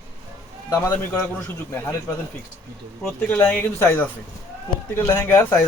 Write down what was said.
দামাদামি করার কোনো সুযোগ নেই, 100% ফিক্সড। প্রত্যেকটা লেহেঙ্গা কিন্তু সাইজ আছে, প্রত্যেকটা লেহেঙ্গার সাইজ।